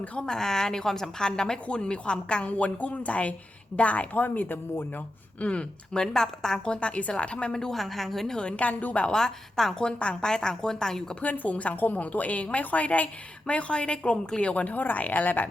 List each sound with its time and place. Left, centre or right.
0.2 s a woman's voice: centre
2.5 s a woman's voice: left
5.4 s a woman's voice: left
6.2 s a woman's voice: centre
6.7 s a woman's voice: left
7.7 s a woman's voice: centre
8.4 s a woman's voice: left
9.0 s a woman's voice: centre
9.8 s a woman's voice: left
11.2 s a woman's voice: left